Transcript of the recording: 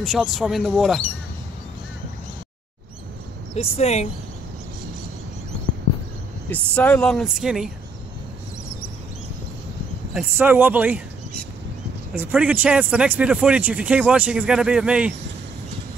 Shots from in the water. This thing is so long and skinny and so wobbly. There's a pretty good chance the next bit of footage, if you keep watching, is going to be of me.